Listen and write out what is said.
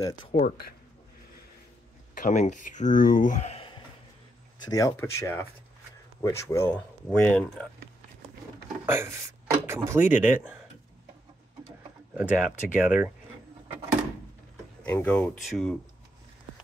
That torque coming through to the output shaft, which will, when I've completed it, adapt together and go to.